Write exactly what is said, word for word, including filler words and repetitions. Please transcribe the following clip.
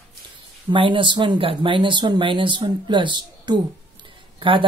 Minus one ઘાત minus one minus one plus two ઘાત.